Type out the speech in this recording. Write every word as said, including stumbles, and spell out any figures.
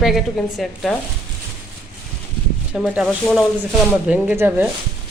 প্যাকেটও কিনছি একটা। সেমাইটা আবার সুমনা বলতেছে খালাম্মা ভেঙে যাবে।